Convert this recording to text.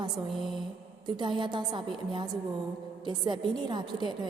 ဆိုရင် သုတရသစာပေအများစုကို တင်ဆက်ပေးနေတာဖြစ်တဲ့အတွက်။